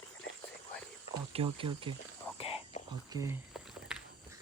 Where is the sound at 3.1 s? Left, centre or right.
Centre.